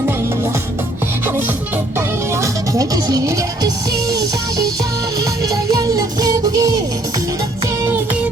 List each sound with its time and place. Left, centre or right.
2.0 s music: right